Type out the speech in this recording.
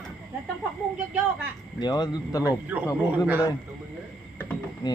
แล้วต้องผักบุ้งโยกๆอ่ะ เดี๋ยวตลบผักบุ้งขึ้นไปเลย